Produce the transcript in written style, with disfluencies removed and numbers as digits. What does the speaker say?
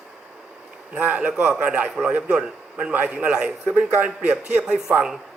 นะฮะแล้วก็กระดาษของเรายับย่นมันหมายถึงอะไร คือเป็นการเปรียบเทียบให้ฟัง